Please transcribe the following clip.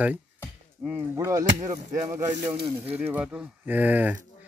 है। बुढाहरूले मेरो बिहामा गाडी ल्याउने भनेको यो बाटो। ए।